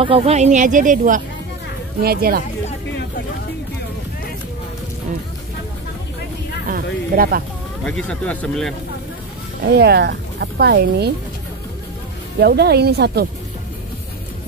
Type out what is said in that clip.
Kalau nggak ini aja deh dua. Ini aja lah. Berapa? Lagi satu lah 9. Iya, apa ini? Ya udah ini satu.